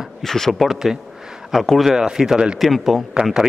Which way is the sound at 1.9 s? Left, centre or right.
Centre.